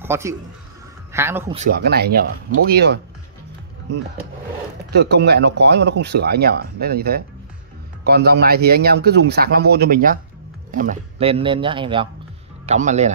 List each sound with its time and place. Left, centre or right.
0.0 s a man's voice: centre
1.5 s speech: right
4.9 s speech: right